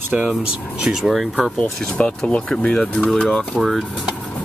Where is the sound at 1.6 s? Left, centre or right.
Centre.